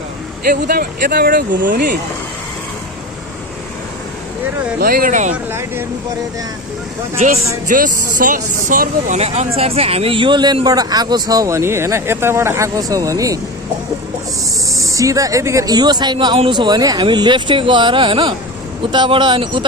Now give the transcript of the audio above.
ए उता यताबाट घुमाउने ल केटा। लाइट हेर्नु पर्यो त्यहाँ। जो सरको भनाइ अनुसार चाहिँ हामी यो लेनबाट आएको छ भने होइन, यताबाट आएको छ भने सिधा यतिखेर यो साइडमा आउनु छ भने हामी लेफ्टै गएर होइन उताबाट अनि उता।